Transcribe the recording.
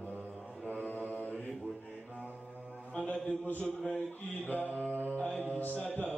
Ala ibunina. Manda denmuso mɛn k'i la Ayisata.